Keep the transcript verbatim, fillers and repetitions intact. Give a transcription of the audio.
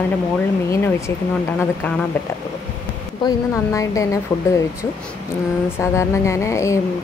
അതിന്റെ മുകളിൽ മീൻ ഒഴിച്ചേക്കുന്നതുകൊണ്ടാണ് അത് കാണാൻ പറ്റാത്തത്. അപ്പോൾ ഇന്ന് നന്നായിട്ട് തന്നെ ഫുഡ് കഴിച്ചു. സാധാരണ ഞാൻ ഈ.